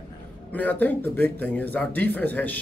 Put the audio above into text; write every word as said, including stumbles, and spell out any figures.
I mean, I think the big thing is our defense has